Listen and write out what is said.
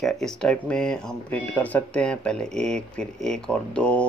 क्या इस टाइप में हम प्रिंट कर सकते हैं? पहले एक, फिर एक और दो।